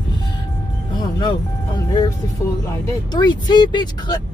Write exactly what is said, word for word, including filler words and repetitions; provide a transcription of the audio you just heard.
I don't know. I'm nervous as fuck like that. three T bitch cut.